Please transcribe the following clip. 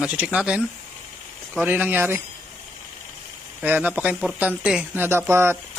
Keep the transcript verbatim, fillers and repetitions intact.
Check natin kung ano yung nangyari. Kaya napaka-importante na dapat.